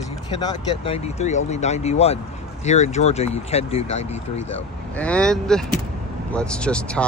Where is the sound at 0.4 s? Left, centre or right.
Centre.